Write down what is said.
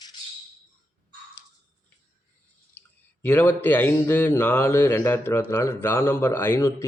25/4/2024 draw number 500.